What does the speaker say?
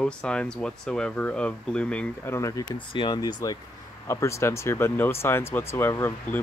No signs whatsoever of blooming. I don't know if you can see on these like upper stems here, but no signs whatsoever of blooming.